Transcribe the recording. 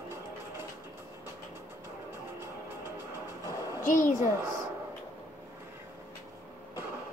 Jesus.